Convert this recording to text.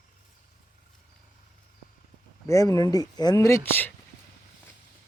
ಬೇವಿನ ಹಿಂಡಿ ಎನ್ರಿಚ್.